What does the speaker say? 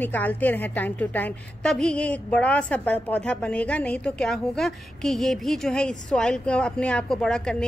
निकालते रहें time to time, तभी ये एक बड़ा सा पौधा बनेगा। नहीं तो क्या होगा कि ये भी जो है इस सॉइल को अपने आप को बड़ा करने।